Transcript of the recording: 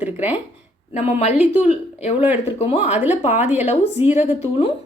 எடுத்துருக்கிறேன். நம்ம மல்லித்தூள் எவ்வளோ எடுத்துருக்கோமோ அதில் பாதி அளவு சீரகத்தூளும்.